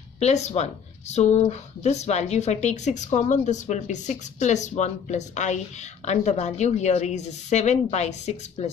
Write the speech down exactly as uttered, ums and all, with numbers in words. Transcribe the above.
plus one. So this value, if I take six common, this will be six plus one plus I, and the value here is seven by six plus.